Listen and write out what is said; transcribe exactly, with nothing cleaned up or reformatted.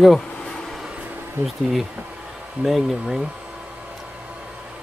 Go. There's the magnet ring.